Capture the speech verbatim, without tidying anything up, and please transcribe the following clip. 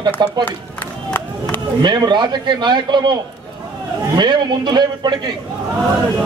తప్పది. మేము రాజకీయ నాయకులము, మేము ముందు లేము ఇప్పటికీ.